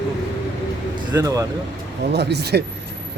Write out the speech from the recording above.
Sizde ne var ne yok? Vallahi biz de.